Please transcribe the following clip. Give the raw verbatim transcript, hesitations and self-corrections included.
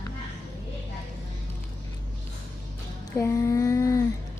จ้า